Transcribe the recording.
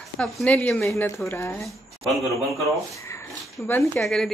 अपने लिए मेहनत हो रहा है। बंद करो, बंद करो। बंद क्या करें?